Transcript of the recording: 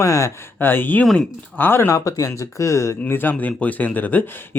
Evening 6:45க்கு Nizamuddin போய் சேர்ந்துருது.